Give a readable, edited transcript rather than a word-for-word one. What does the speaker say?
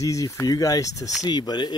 Easy for you guys to see, but it